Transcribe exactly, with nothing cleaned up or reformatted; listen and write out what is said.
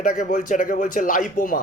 এটাকে বলছে এটাকে বলছে লাইপোমা।